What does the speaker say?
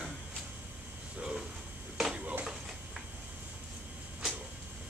So let's see what else. So.